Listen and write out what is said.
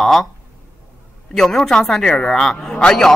有没有张三这个人啊？啊，有。